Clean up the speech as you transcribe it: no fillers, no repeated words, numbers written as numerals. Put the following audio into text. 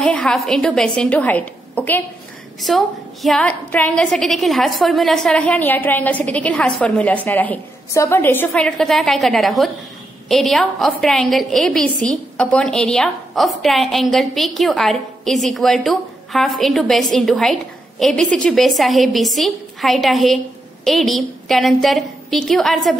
आहे half into base into height. Okay, so ह्या ट्रायंगलसाठी देखील हाच फॉर्म्युला असणार आहे आणि या ट्रायंगलसाठी देखील हाच फॉर्म्युला असणार आहे. सो आपण ratio find out करताना काय करणार आहोत? Area of triangle ABC upon area of triangle PQR is equal to half into base into height. एबीसीची base आहे BC, height आहे AD. त्यानंतर PQRचा.